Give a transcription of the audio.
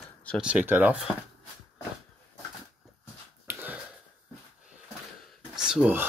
So let's take that off. So